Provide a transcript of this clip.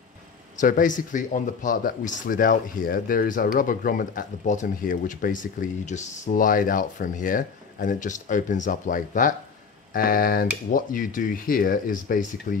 So basically on the part that we slid out here, there is a rubber grommet at the bottom here, which basically you just slide out from here and it just opens up like that. And what you do here is basically